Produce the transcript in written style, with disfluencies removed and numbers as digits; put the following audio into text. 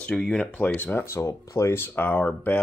Let's do unit placement. So we'll place our